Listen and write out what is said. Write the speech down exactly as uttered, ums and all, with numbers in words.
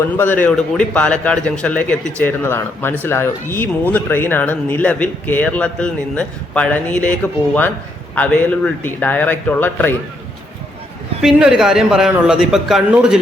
ഒൻപതരയോടുകൂടി പാലക്കാട് ജംഗ്ഷനിലേക്ക് എത്തിച്ചേരുന്നതാണ്. മനസ്സിലായോ? ഈ മൂന്ന് ട്രെയിനാണ് നിലവിൽ കേരളത്തിൽ നിന്ന് പഴനിയിലേക്ക് പോവാൻ അവൈലബിലിറ്റി ഡയറക്റ്റ് ഉള്ള ട്രെയിൻ. പിന്നെ ഒരു കാര്യം പറയാനുള്ളത്, ഇപ്പം കണ്ണൂർ ജില്ല.